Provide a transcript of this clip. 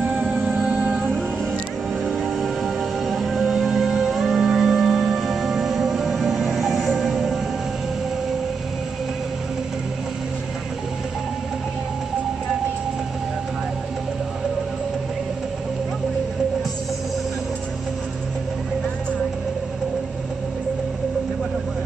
(no speech)